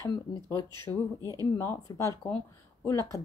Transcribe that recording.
ملي تبغيو تشويوه يا اما في البالكون ولا.